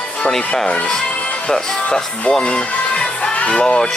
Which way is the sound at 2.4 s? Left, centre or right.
Left.